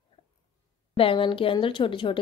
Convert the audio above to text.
बैंगन के अंदर छोटे छोटे।